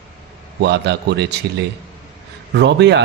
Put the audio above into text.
ওয়াদা করেছিলে রবে।